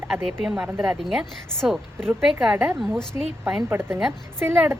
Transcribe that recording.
அதை எப்பயும் மறந்துடாதீங்க. ஸோ ருபே கார்டை மோஸ்ட்லி பயன்படுத்துங்க. சில இடத்துல.